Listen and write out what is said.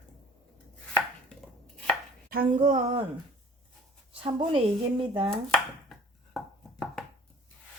당근 3분의 2개입니다.